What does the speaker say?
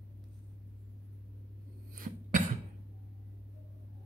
(no speech)